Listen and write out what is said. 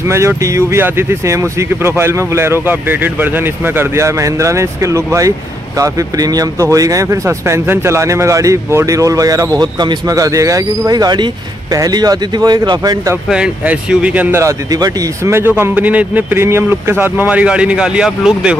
इसमें जो TUV आती थी सेम उसी की प्रोफाइल में बोलेरो का अपडेटेड वर्जन इसमें कर दिया है महिंद्रा ने। इसके लुक भाई काफ़ी प्रीमियम तो हो ही गए। फिर सस्पेंशन चलाने में गाड़ी बॉडी रोल वगैरह बहुत कम इसमें कर दिया गया है, क्योंकि भाई गाड़ी पहली जो आती थी वो एक rough and tough and SUV के अंदर आती थी, बट इसमें जो कंपनी ने इतने प्रीमियम लुक के साथ में हमारी गाड़ी निकाली, आप लुक देखो।